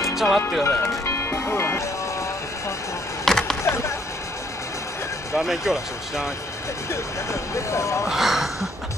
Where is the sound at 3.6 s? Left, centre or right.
Left.